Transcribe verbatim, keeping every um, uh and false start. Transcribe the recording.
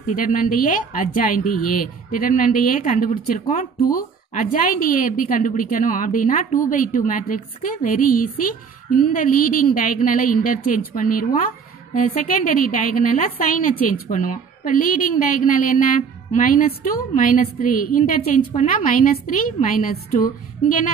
Determinant A, adjoint A. Determinant A கண்டுபிடிச்சிருக்கோம் two. Adjoint ஏ எப்படி கண்டுபிடிக்கணும் அப்படின்னா two by two மேட்ரிக்ஸ்க்கு very easy. இந்த லீடிங் டயகனலை இன்டர்சேஞ்ச் பண்ணிடுவோம், செகண்டரி டயகனலை சைனை சேஞ்ச் பண்ணுவோம். இப்போ லீடிங் டயகனல் என்ன? Minus two minus three. Interchange பண்ணால் minus three minus two. இங்கே என்ன?